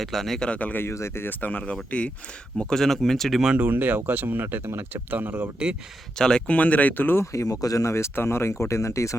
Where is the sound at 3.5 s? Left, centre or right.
Right.